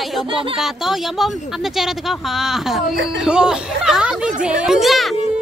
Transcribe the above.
योमबम का तो योमबम अपना चेहरा दिखाओ। हाँ।